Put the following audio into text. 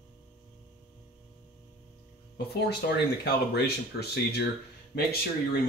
Before starting the calibration procedure, make sure you remove